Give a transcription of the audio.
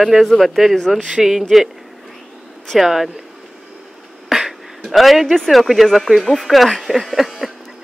Neza ubatera izo nshinge cyane. Ayo ujye usiba kugeza ku igufwa.